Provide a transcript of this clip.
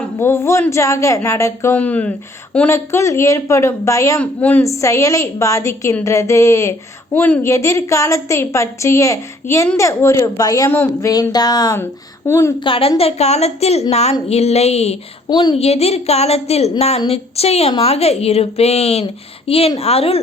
ஒவ்வொன்றாக நடக்கும். உனக்குள் ஏற்படும் பயம் உன் செயலை பாதிக்கின்றது. உன் எதிர்காலத்தை பற்றிய எந்த ஒரு பயமும் வேண்டாம். உன் கடந்த காலத்தில் நான் இல்லை, உன் எதிர்காலத்தில் நான் நிச்சயமாக இருப்பேன். என் அருள்.